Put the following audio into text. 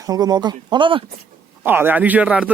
നമുക്ക് നോക്കാം. ആ അതെ, അനീഷ് ചേട്ടൻ അടുത്ത.